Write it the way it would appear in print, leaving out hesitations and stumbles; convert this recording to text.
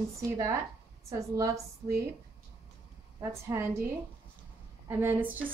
See that? It says LoveSleep. That's handy. And then it's just